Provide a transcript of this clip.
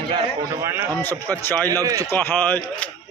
हम सबका चाय लग चुका है।